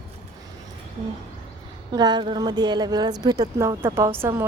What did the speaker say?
गार्डनमध्ये यायला वेळच भेटत नव्हता पावसामुळे.